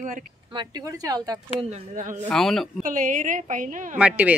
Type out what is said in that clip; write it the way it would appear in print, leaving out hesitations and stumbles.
మట్టి కూడా చాలా తక్కువ ఉందండి దానిలో. అవును, ఒక లేయరే పైన మట్టి.